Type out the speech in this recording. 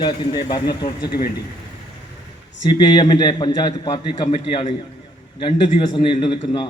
പഞ്ചായത്തിന്റെ ഭരണ തുടർച്ചയ്ക്ക് വേണ്ടി CPIM-ന്റെ പഞ്ചായത്ത് പാർട്ടി കമ്മിറ്റിയാണ് 2 ദിവസം നീണ്ടു നിൽക്കുന്ന.